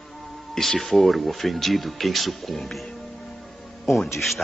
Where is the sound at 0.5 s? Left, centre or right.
Centre.